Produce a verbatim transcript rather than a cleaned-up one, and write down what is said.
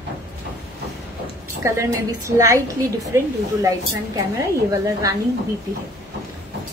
Colour में भी slightly different due to lights and camera. ये वाला रनिंग बीपी है।